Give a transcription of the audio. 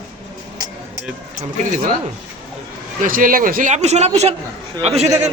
আমি কেটে দিব। হ্যাঁ, না, সেলাই লাগবে না, সেলাই। আপনি শোন, আপনি শোন, আপনি শুয়ে থাকেন।